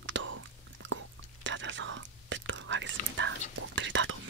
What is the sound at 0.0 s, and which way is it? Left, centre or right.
Whispering, right.